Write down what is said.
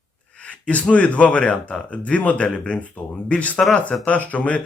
Існує два варіанти, дві моделі Brimstone. Більш стара — це та, що ми